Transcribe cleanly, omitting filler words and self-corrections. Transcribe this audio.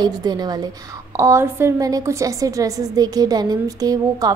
Vibes देने वाले। और फिर मैंने कुछ ऐसे ड्रेसेस देखे डेनिम्स के, वो काफ़ी।